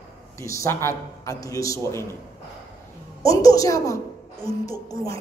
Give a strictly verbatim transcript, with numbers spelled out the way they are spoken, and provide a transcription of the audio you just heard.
Di saat Adiyuswa ini. Untuk siapa? Untuk keluarga.